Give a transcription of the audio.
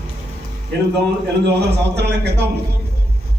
800 సంవత్సరాల క్రితం.